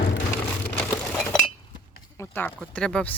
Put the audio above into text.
Отак от треба.